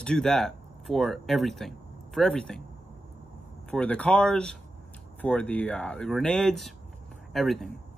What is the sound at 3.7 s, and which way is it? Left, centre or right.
A man's voice, centre.